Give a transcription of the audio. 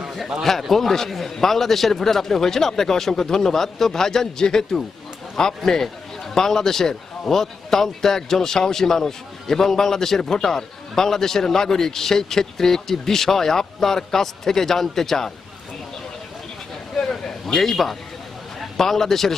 হ্যাঁ, কোন দেশ? বাংলাদেশের ভোটার আপনি হয়েছেন, আপনাকে অসংখ্য ধন্যবাদ। তো ভাইজান, যেহেতু আপনি বাংলাদেশের অত্যন্ত একজন সাহসী মানুষ এবং বাংলাদেশের ভোটার, বাংলাদেশের নাগরিক, সেই ক্ষেত্রে একটি বিষয় আপনার কাছ থেকে জানতে চাই। এইবার বাংলাদেশের